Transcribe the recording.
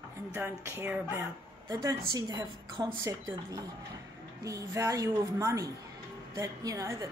And don't care about, they don't seem to have a concept of the value of money, that, you know, that.